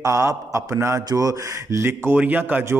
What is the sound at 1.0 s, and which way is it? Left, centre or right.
Speech, right.